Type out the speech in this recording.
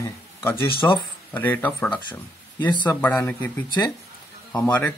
Causes of rate of production, ये सब बढ़ाने के पीछे हमारे।